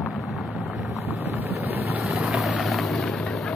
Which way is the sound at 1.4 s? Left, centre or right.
Right.